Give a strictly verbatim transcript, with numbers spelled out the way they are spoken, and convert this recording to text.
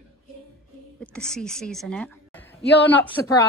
With the C Cs in it. You're not surprised.